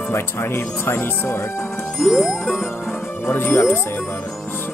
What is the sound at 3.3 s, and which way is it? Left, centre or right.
Speech, left.